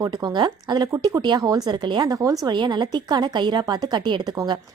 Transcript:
போட்டுக்கோங்க. அதில் குட்டி குட்டியாக ஹோல்ஸ் இருக்கு இல்லையா, அந்த ஹோல்ஸ் வழியாக நல்லா திக்கான கயிறாக பார்த்து கட்டி எடுத்துக்கோங்க.